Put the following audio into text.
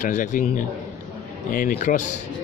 Transacting and cross.